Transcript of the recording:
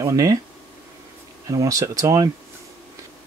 That one there, and I want to set the time.